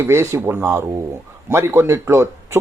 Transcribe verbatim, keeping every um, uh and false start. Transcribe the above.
వేసి ఉన్నారు. మరికొన్నిట్లో.